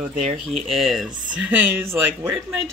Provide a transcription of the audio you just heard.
So there he is. He's like, where'd my